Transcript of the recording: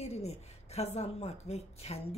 Yerini kazanmak ve kendi